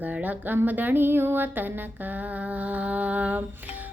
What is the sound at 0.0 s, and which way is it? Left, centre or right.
Music, right.